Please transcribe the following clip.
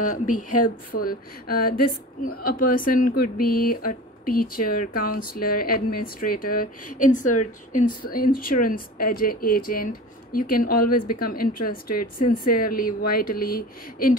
Be helpful. A person could be a teacher, counselor, administrator, insurance agent. You can always become interested sincerely, vitally.